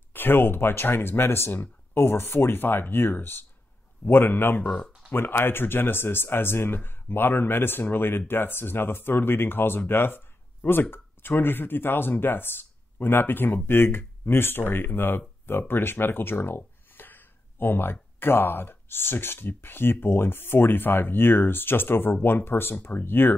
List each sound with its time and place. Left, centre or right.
0.1 s speech: left